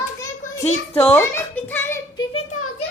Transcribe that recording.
TikTok. Bir tane pipet alacağız.